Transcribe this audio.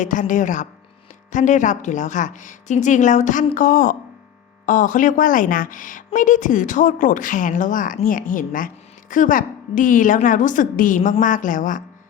ท่านได้รับอยู่แล้วค่ะ จริงๆแล้วท่านก็ เขาเรียกว่าอะไรนะ ไม่ได้ถือโทษโกรธแค้นแล้วอะเนี่ยเห็นไหมคือแบบดีแล้วนะรู้สึกดีมากๆแล้วอะ